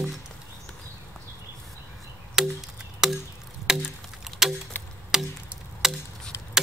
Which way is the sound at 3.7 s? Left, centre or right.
Centre.